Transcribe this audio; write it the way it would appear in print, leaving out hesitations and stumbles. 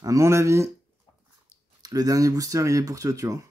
À mon avis, le dernier booster, il est pour Tio.